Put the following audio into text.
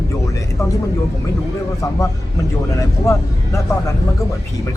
โยนเลยไอ้ตอนที่มันโยนผมไม่รู้ด้วยว่าซ้ำว่ามันโยนอะไร เพราะว่าณตอนนั้นมันก็เหมือนผีมัน